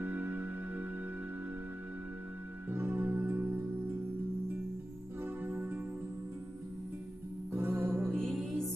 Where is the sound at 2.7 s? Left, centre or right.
Right.